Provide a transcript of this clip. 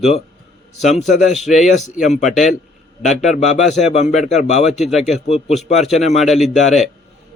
ಸಂಸದ Shreyas M Patel doctor Baba Saheb Ambedkar ಭಾವಚಿತ್ರಕ್ಕೆ ಪುಷ್ಪಾರ್ಚನೆ ಮಾಡಲಿದ್ದಾರೆ.